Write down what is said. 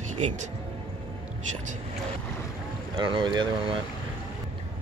He inked. Shit. I don't know where the other one went.